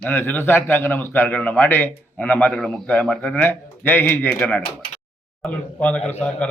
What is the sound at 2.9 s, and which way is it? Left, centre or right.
A man's voice, centre.